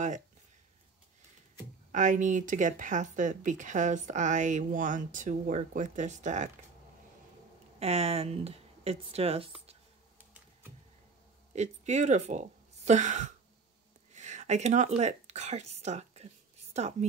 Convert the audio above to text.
But I need to get past it because I want to work with this deck. And it's beautiful. So I cannot let cardstock stop me.